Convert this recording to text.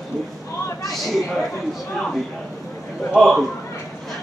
To see how things can be done, or are being done.